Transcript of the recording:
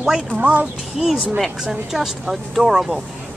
White Maltese mix, and just adorable.